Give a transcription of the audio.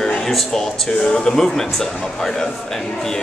Useful to the movements that I'm a part of and be